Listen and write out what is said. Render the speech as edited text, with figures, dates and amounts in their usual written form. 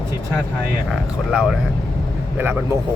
ทีมชาติไทยอ่ะ คนเรานะฮะ เวลามันโมโห